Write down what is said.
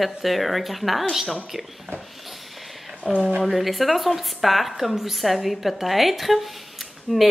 Fait un carnage, donc on le laissait dans son petit parc, comme vous savez peut-être. Mais